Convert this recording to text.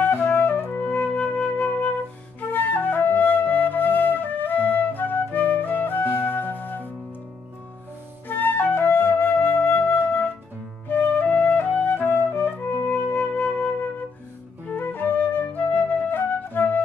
(no speech)